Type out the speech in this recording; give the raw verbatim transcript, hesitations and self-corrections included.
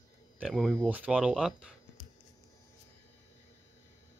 That when we will throttle up,